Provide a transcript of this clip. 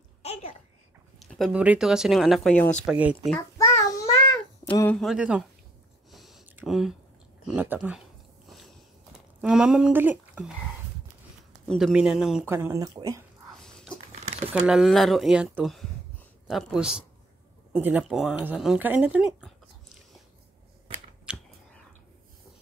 Paborito kasi ng anak ko yung spaghetti. Apa, ma? Ano dito? Mata ka. Mga mama, dali. Ang dumi na ng mukha ng anak ko eh. Sa kalalaro niya to. Tapos, hindi na po. Kain na dali.